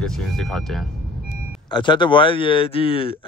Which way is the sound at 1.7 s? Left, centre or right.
Centre.